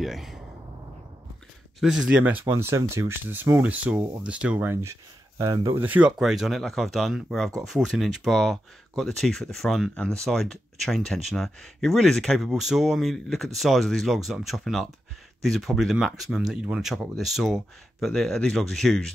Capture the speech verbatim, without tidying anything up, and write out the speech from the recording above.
So this is the M S one seventy, which is the smallest saw of the Stihl range, um, but with a few upgrades on it, like I've done, where I've got a fourteen inch bar, got the teeth at the front and the side chain tensioner. It really is a capable saw. I mean, look at the size of these logs that I'm chopping up. These are probably the maximum that you'd want to chop up with this saw, but these logs are huge.